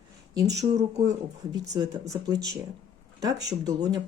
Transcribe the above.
Іншою рукою обхопіть за плече, так, щоб долоня.